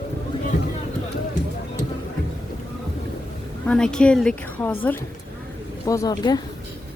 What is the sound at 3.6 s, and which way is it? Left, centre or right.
A woman's voice, centre.